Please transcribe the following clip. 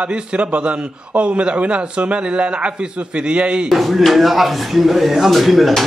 Maxaabiis tiro badan oo uu madaxweynaha Somaliland cafis u fidiyey. Amarkii madaxweyne.